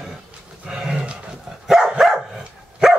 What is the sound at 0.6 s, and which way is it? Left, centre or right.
Dog, centre.